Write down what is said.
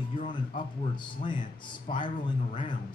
You're on an upward slant, spiraling around.